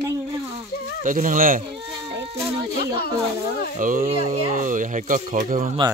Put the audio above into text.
Tau ib tug neeg lawm. Yog hais koj khov kawg mas.